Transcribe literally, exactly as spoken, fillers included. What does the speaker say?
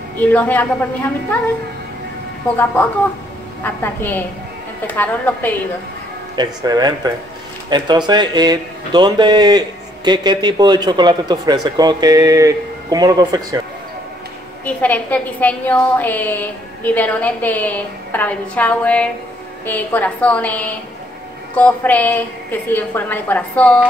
Irlo regando por mis amistades, poco a poco, hasta que empezaron los pedidos. Excelente. Entonces, eh, ¿dónde, qué, qué tipo de chocolate te ofrece? ¿Cómo, qué, cómo lo confeccionas? Diferentes diseños, eh, biberones de, para baby shower, eh, corazones, cofres que siguen en forma de corazón.